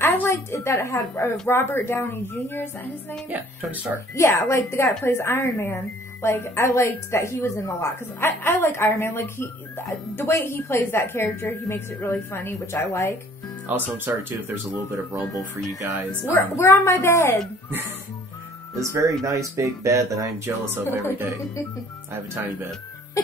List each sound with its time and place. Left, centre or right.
0.0 s a sound: left
0.5 s a woman's voice: left
3.3 s speech: right
4.1 s a woman's voice: left
13.7 s speech: right
16.3 s a woman's voice: left
18.8 s speech: right
20.4 s speech: right
23.2 s music: left